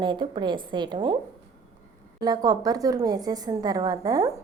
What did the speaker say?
అయితే ఇప్పుడు వేసేయటమే. ఇలా కొబ్బరి తురుము వేసేసిన తర్వాత.